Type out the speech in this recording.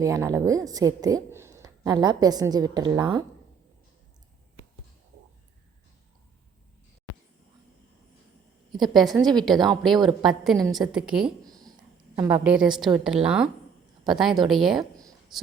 தேவையான அளவு சேர்த்து நல்லா பிசைஞ்சு விட்டுடலாம். இதை பிசைஞ்சு விட்டதும் அப்படியே ஒரு 10 நிமிஷத்துக்கு நம்ம அப்படியே ரெஸ்ட் விட்டுடலாம். அப்போ தான் இதோடைய